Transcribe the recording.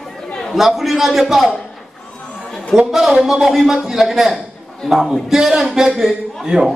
Nafuli xa départ, won bara won ma bɔxi mati Laginɛ. Naamu. Terrain gbegbe. Iyo.